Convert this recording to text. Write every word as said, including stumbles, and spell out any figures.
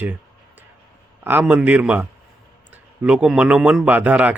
છે. આ મંદિરમાં લોકો મનોમન બાધા રાખે.